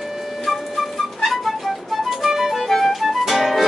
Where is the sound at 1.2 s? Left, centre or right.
Centre.